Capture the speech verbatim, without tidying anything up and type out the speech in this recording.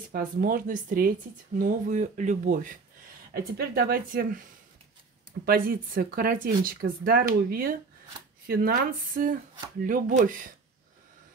Возможность встретить новую любовь. А теперь давайте позиция коротенько. Здоровье, финансы, любовь.